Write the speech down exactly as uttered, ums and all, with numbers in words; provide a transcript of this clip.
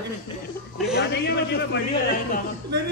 जाने की खुशी में बर्थडे।